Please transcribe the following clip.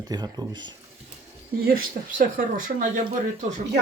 Ти готовиш. Їжте, все хороше, Надя, бери теж.